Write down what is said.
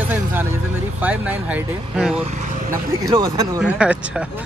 ऐसा इंसान है, जैसे मेरी 5'9" हाइट है और 90 किलो वजन हो रहा है। अच्छा। तो।